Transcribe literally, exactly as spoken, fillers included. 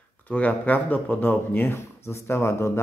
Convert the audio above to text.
która prawdopodobnie została dodana.